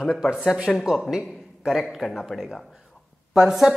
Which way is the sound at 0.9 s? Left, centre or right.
Centre.